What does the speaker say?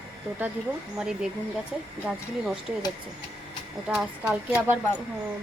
তো ওটা দিব। আমার এই বেগুন গাছের গাছগুলি নষ্ট হয়ে যাচ্ছে। ওটা আজ কালকে আবার।